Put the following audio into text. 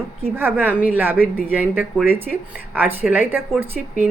কিভাবে আমি লাভের ডিজাইনটা করেছি আর সেলাইটা করছি পিন।